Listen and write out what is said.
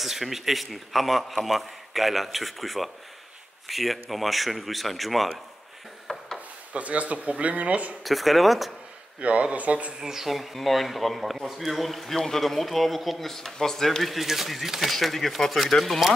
Das ist für mich echt ein hammer, hammer geiler TÜV-Prüfer. Hier nochmal schöne Grüße an Jumal. Das erste Problem, Yunus. TÜV relevant? Ja, das solltest du schon 9 dran machen. Was wir hier unter der Motorhaube gucken, ist, was sehr wichtig ist, die 17-stellige Fahrzeugidentnummer.